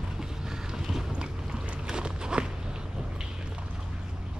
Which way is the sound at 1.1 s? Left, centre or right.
Centre.